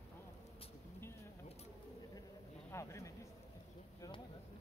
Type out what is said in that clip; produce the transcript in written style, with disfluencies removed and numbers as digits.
А, время есть? Я домой, да?